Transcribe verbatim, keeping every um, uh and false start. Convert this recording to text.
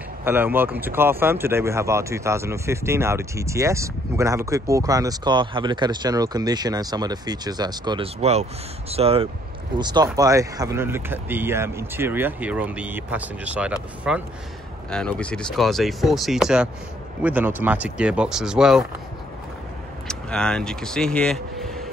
Hello and welcome to CarFirm. Today we have our two thousand fifteen Audi T T S. We're gonna have a quick walk around this car, have a look at its general condition and some of the features that it's got as well. So we'll start by having a look at the um, interior here on the passenger side at the front. And obviously this car is a four-seater with an automatic gearbox as well. And you can see here,